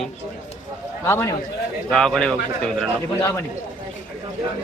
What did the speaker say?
गाभण आहे. गाव पण बघू शकतो मित्रांनो. हे पण गाभण आहे.